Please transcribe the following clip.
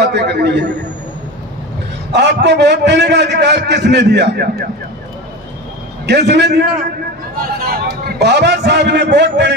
बातें करनी है। आपको वोट देने का अधिकार किसने दिया? किसने दिया? बाबा साहब ने वोट देने।